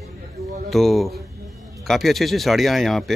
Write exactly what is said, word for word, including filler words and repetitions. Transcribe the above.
तो काफ़ी अच्छी अच्छी साड़ियाँ हैं यहाँ पे।